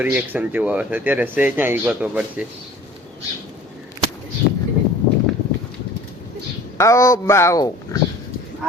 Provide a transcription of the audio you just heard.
Reaction કેવું આવે છે. અત્યારે છે ક્યાં, એ ગોતવો પડશે. આવો બા, આવો.